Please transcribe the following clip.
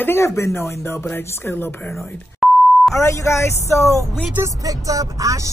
I think I've been knowing though, but I just get a little paranoid. All right, you guys, so we just picked up Ashley.